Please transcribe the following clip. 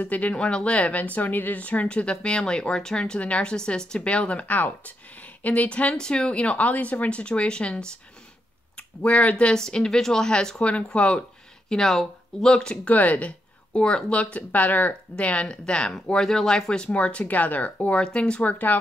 That they didn't want to live and so needed to turn to the family or turn to the narcissist to bail them out. And they tend to, all these different situations where this individual has, quote unquote, looked good or looked better than them, or their life was more together, or things worked out.